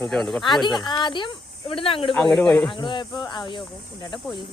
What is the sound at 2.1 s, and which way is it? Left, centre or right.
Speech, centre.